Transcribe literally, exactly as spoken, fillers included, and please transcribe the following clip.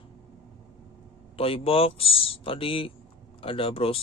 Toy box tadi ada browser.